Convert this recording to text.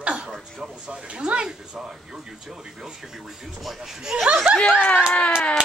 Come on. Design, your utility bills can be reduced by up to Yeah!